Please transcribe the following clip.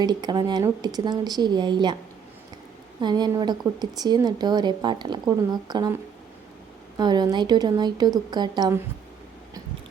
മേടിക്കണം. ഞാൻ ഒട്ടിച്ചത് അങ്ങോട്ട് ശരിയായില്ല. അങ്ങനെ ഞാനിവിടെ ഒട്ടിച്ച് എന്നിട്ട് ഒരേ പാട്ടെല്ലാം കൊണ്ടു വെക്കണം. ഓരോന്നായിട്ട് ഓരോന്നായിട്ട് ഒതുക്കാം കേട്ടോ.